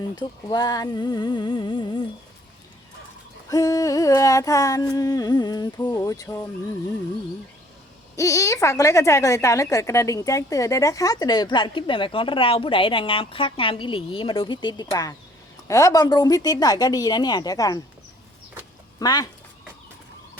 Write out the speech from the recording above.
ทุกวัน เพื่อท่านผู้ชม อีฝากกดไลค์กดแชร์กดติดตามและกดกระดิ่งแจ้งเตือนด้วยนะคะ จะได้ไม่พลาดคลิปใหม่ๆของเราผู้ใดนะงามคักงามอีหลีมาดูพี่ติ๊ดดีกว่า เออบำรุงพี่ติ๊ดหน่อยก็ดีนะเนี่ย เดี๋ยวกัน มา